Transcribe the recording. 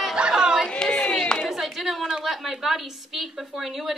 Boy kissed me because I didn't want to let my body speak before I knew what